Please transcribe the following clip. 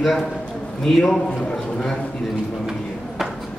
Mío, en lo personal y de mi familia.